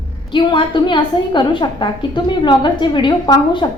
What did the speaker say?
किंवा तुम्ही असंही करू शकता की तुम्ही ब्लॉगरचे व्हिडिओ पाहू शकता.